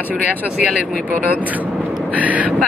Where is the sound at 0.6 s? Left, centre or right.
Right.